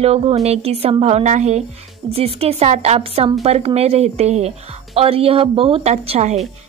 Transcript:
लोग होने की संभावना है जिसके साथ आप संपर्क में रहते हैं और यह बहुत अच्छा है।